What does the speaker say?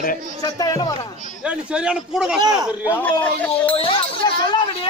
செத்தா என்ன வரேன்? ஏய், நீ சரியான கூட காசு. ஐயோ, ஏய், அப்படிலாம் சொல்லாதடி.